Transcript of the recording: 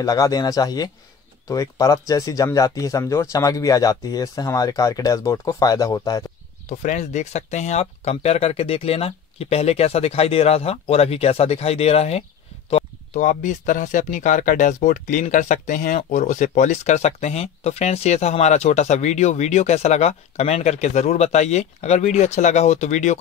लगा देना चाहिए, तो एक परत जैसी जम जाती है समझो, और चमक भी आ जाती है। इससे हमारे कार के डैशबोर्ड को फ़ायदा होता है। तो फ्रेंड्स देख सकते हैं आप, कंपेयर करके देख लेना कि पहले कैसा दिखाई दे रहा था और अभी कैसा दिखाई दे रहा है। तो आप भी इस तरह से अपनी कार का डैशबोर्ड क्लीन कर सकते हैं और उसे पॉलिश कर सकते हैं। तो फ्रेंड्स ये था हमारा छोटा सा वीडियो। वीडियो कैसा लगा कमेंट करके ज़रूर बताइए। अगर वीडियो अच्छा लगा हो तो वीडियो को